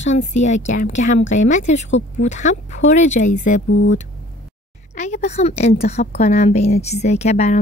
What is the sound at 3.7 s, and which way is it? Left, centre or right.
Speech, left.